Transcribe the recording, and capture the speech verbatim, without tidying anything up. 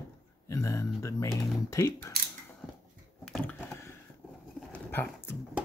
And then the main tape. Pop the